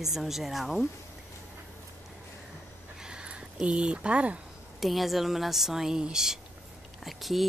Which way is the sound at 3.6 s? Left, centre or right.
Centre.